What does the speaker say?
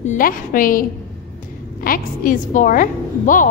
Lehri. X is for ball.